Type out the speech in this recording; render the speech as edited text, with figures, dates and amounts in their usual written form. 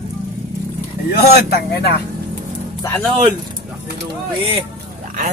Ayun, tangina. Sana all. Lucky Lupi.